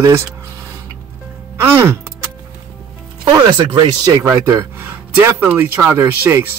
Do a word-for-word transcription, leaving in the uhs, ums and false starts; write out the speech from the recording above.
This. Mmm. Oh, that's a great shake right there. Definitely try their shakes.